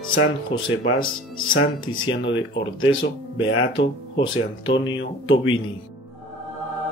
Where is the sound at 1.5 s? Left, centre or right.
Left.